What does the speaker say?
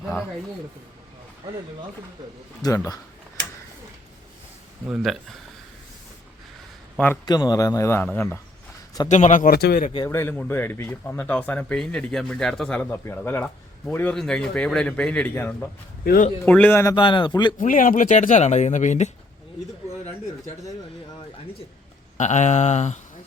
ഇത് കണ്ടോ, ഇതിന്റെ വർക്ക് എന്ന് പറയുന്ന ഇതാണ് കണ്ടോ. സത്യം പറഞ്ഞാൽ കുറച്ച് പേരൊക്കെ എവിടെയെങ്കിലും കൊണ്ടുപോയി അടിപ്പിക്കും, എന്നിട്ട് അവസാനം പെയിന്റ് അടിക്കാൻ വേണ്ടി അടുത്ത സ്ഥലം തപ്പിയാണ് അല്ലടാ. ബോഡി വർക്കും കഴിഞ്ഞ് ഇപ്പോൾ എവിടെയെങ്കിലും പെയിന്റ് അടിക്കാനുണ്ടോ? ഇത് പുള്ളി തന്നെ താനെ പുള്ളിയാണ്, പുള്ളി ചേട്ടച്ചാലാണോ ചെയ്യുന്ന പെയിന്റ്? ഇത് രണ്ടുപേരുണ്ട്, ചേട്ടച്ചാരും അനിച്ചൻ.